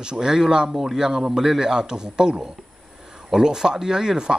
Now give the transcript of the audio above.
Suesue ai o la moliaga ma malele a Tofu Paulo, o lo o faaalia ai e le.